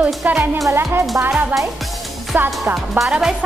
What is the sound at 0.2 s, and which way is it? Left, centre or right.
A woman's voice, right.